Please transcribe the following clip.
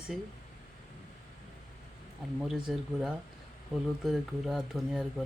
আর মরিচের গুঁড়া, হলুদের গুঁড়া, ধনিয়ার গুঁড়া।